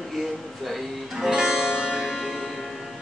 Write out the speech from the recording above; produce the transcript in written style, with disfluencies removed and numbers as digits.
Yên vậy thôi.